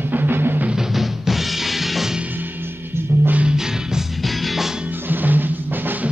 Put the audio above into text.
(no speech)